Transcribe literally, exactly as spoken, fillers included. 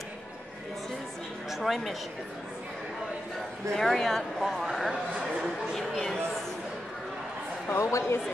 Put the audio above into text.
This is Troy, Michigan. Marriott Bar. It is, oh, what is it?